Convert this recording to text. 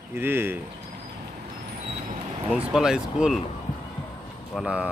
ఇది municipal high school మన.